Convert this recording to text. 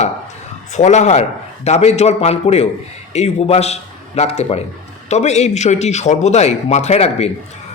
ফলাহার, ডাবের জল পান করেও এই উপবাস রাখতে পারেন। তবে এই বিষয়টি সর্বদাই মাথায় রাখবেন।